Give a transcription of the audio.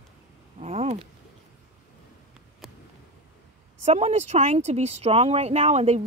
Wow. Someone is trying to be strong right now, and they